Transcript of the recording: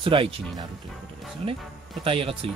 ライチになるということですよね。タイヤがつい